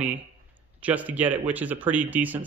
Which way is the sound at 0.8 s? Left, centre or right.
Centre.